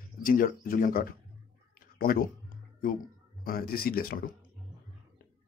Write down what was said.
Ginger julienne cut, tomato, this is seedless tomato.